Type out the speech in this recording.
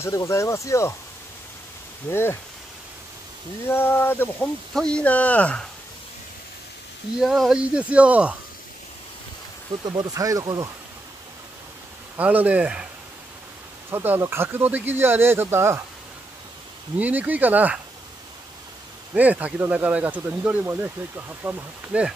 所でございますよ。ねえ。いやー、でもほんといいな。いやー、いいですよ。ちょっとまた再度この、ちょっと角度的にはね、ちょっと見えにくいかな。ね、滝の流れがちょっと緑もね、結構葉っぱもね。